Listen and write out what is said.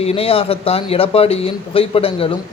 இணையாகத்தான் எடப்பாடியின் புகைப்படங்களும்.